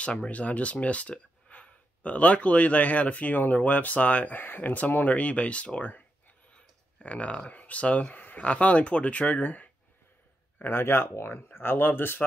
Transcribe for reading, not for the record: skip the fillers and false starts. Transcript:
For some reason, I just missed it. But luckily, they had a few on their website and some on their eBay store. And so I finally pulled the trigger and I got one. I love this.